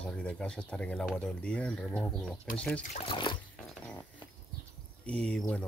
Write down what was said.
Salir de casa, estar en el agua todo el día, en remojo como los peces. Y bueno,